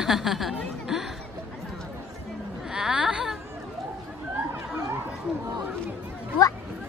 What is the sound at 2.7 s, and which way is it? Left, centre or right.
Whimper, centre.